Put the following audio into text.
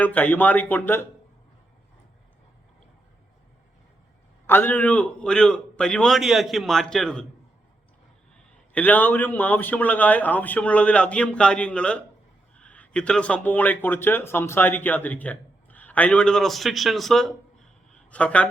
കൈമാറിക്കൊണ്ട് അതിനൊരു പരിപാടിയാക്കി മാറ്റരുത്. എല്ലാവരും ആവശ്യമുള്ളതിലധികം കാര്യങ്ങൾ ഇത്തരം സംഭവങ്ങളെക്കുറിച്ച് സംസാരിക്കാതിരിക്കാൻ അതിനുവേണ്ടുന്ന റെസ്ട്രിക്ഷൻസ് സർക്കാരിന്റെ.